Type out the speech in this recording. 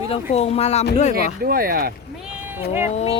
มีลำโพงมาลำด้วยบ่ เห็ดด้วยอ่ะ มี โอ้ เห็ดมี